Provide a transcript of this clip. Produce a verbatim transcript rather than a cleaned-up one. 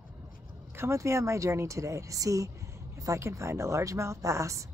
Come with me on my journey today to see if I can find a largemouth bass.